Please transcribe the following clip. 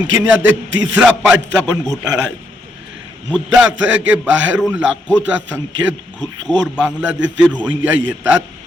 आणखीन यात एक तिसरा पार्टचा पण घोटाळा आहे. मुद्दा असा आहे की बाहेरून लाखोच्या संख्येत घुसखोर बांगलादेशी, रोहिंग्या येतात.